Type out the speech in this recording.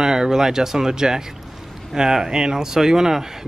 Rely just on the jack, and also you want to